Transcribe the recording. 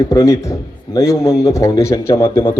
प्रणित नई उमंग फाउंडेशनच्या माध्यमातून.